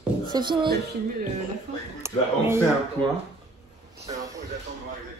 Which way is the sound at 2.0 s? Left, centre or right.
Centre.